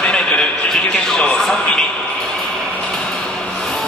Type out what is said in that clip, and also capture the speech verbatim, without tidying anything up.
メートル準決勝さん組。